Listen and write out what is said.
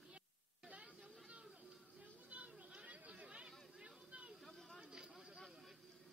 Segundo uno, segundo uno, garrantzitsua, segundo uno.